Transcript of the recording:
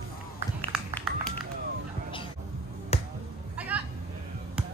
I got.